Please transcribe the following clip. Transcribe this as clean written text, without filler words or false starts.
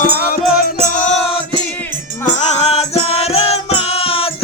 নদী মাজার।